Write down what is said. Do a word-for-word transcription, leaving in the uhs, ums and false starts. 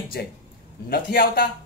જ જાય. નથી આવતા.